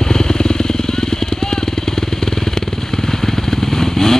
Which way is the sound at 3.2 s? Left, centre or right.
Centre.